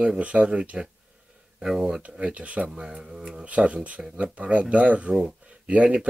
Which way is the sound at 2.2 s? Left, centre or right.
Right.